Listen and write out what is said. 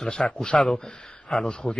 Se les ha acusado a los judíos.